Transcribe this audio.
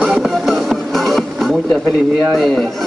Muchas felicidades.